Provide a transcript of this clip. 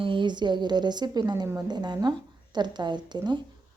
ಈಸಿಯಾಗಿರೋ ರೆಸಿಪಿನ ನಿಮ್ಮ ಮುಂದೆ ನಾನು ತರ್ತಾ ಇರ್ತೀನಿ.